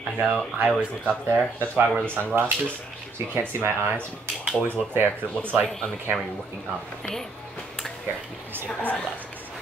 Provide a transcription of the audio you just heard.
I know, I always look up there. That's why I wear the sunglasses, so you can't see my eyes. Always look there, because it looks like on the camera you're looking up. Okay. Here, you can just take my sunglasses.